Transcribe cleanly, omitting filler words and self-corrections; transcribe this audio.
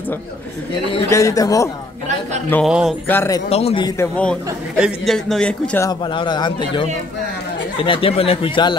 ¿Y qué dijiste vos? No, carretón dijiste vos. Yo no había escuchado esa palabra antes yo. Tenía tiempo de no escucharla.